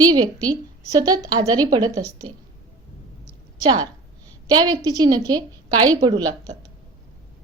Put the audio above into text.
ती व्यक्ती सतत आजारी पडत असते. 4. त्या व्यक्तीची नखे काळी पडू लागतात.